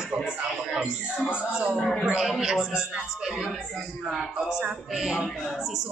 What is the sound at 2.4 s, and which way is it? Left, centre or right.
Speech, centre.